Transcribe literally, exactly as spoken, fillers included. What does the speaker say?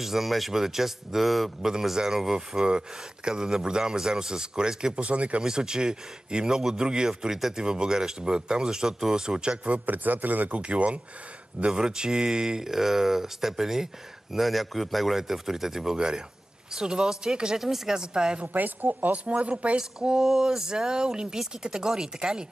За мен ще бъде чест да бъдем заедно в, така да наблюдаваме заедно с корейския посланик, а мисля, че и много други авторитети в България ще бъдат там, защото се очаква председателя на Кукион да връчи е, степени на някои от най-големите авторитети в България. С удоволствие. Кажете ми сега за това европейско, осмо европейско за олимпийски категории, така ли?